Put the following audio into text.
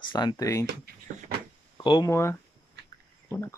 Bastante cómoda, una.